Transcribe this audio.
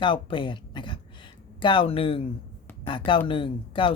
98 นะครับ 91 91 9